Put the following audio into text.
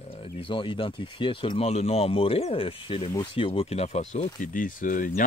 Disons, identifié seulement le nom en moré chez les Mossi au Burkina Faso qui disent.